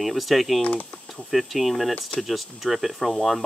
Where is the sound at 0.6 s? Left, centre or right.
Left.